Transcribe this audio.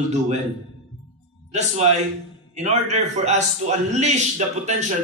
Do well. That's why, in order for us to unleash the potential